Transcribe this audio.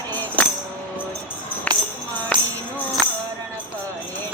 રે કોઈ. રૂકમણીનું હરણ કરે.